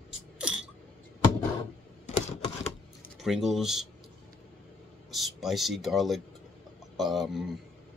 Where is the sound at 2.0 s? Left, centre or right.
Left.